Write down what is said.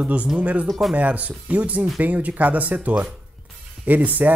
Dos números do comércio e o desempenho de cada setor. Ele serve